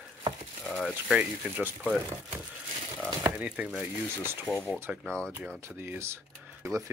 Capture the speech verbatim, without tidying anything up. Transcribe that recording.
Uh, it's great, you can just put uh, anything that uses twelve volt technology onto these. Lithium.